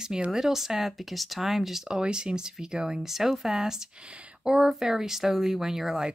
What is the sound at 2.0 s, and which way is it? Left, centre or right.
Speech, centre.